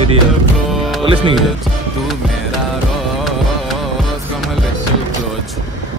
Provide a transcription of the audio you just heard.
Well, listening to.